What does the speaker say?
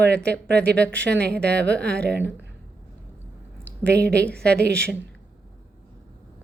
ഇപ്പോഴത്തെ പ്രതിപക്ഷ നേതാവ് ആരാണ്? VD Satheesan.